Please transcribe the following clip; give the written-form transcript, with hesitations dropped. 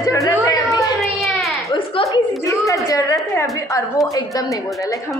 जरूरत है अभी, उसको किसी चीज़ का जरूरत है अभी, और वो एकदम नहीं बोल रहा। लाइक हम।